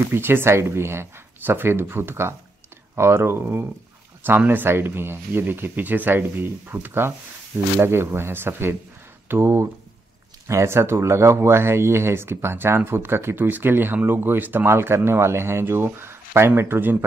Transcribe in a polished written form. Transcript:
पीछे साइड भी है सफ़ेद फुदका और सामने साइड भी है। ये देखिए पीछे साइड भी फुदका लगे हुए हैं सफ़ेद। तो ऐसा तो लगा हुआ है, ये है इसकी पहचान फुदका की। तो इसके लिए हम लोग इस्तेमाल करने वाले हैं जो पाइमेट्रोजिन।